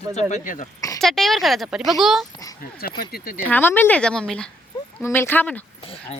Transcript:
चपाती. चटईवर करा चपाती बघू. चपाती तर. हा, मम्मीला द्यायचा, मम्मीला. मम्मीला खा म्हणा.